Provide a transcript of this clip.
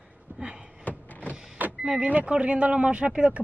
Me vine corriendo lo más rápido que